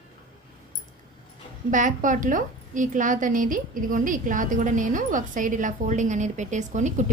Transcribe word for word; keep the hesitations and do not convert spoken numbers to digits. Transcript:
Back పార్ట్లో ఈ cloth అనేది ఇదిగోండి, ఈ క్లాత్ కూడా నేను ఒక సైడ్ ఇలా ఫోల్డింగ్ అనేది పెట్టేసుకొని కుట్టి.